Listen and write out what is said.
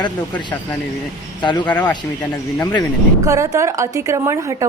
लवकर शासनाने चालू करावं अशी मी त्यांना विनम्र विनंती. खरं तर अतिक्रमण.